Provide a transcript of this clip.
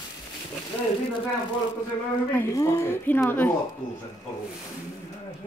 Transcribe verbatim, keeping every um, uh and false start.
Ei siinä sehän puolesta siellä on hyvinkin paketti. พี่น้องเอ้ย Ulottuu sen porukan.